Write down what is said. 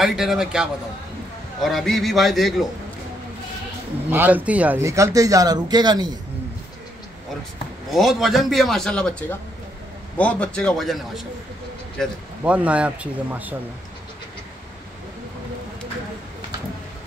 Height है ना, मैं क्या बताऊँ। और अभी भी भाई देख लो, निकलती जा रही है, निकलते ही जा रहा, रुकेगा नहीं है। और बहुत वजन भी है माशाल्लाह बच्चे का, बहुत बच्चे का वजन है माशाल्लाह। बहुत नायाब चीज़ है माशाल्लाह।